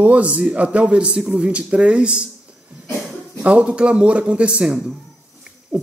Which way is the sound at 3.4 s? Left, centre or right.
Right.